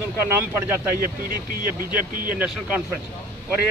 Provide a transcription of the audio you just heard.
उनका नाम पड़ जाता है, ये पीडीपी, ये बीजेपी, ये नेशनल कॉन्फ्रेंस। और ये।